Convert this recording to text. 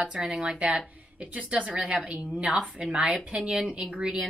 Or anything like that. It just doesn't really have enough, in my opinion, ingredients.